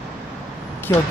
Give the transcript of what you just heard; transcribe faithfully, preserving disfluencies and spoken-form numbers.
Kia.